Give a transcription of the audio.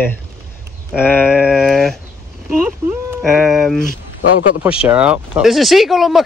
Well, I've got the pushchair out. There's a seagull on my